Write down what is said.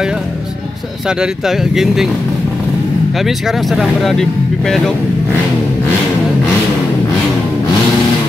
Sadarita Ginting. Kami sekarang sedang berada di Pedok.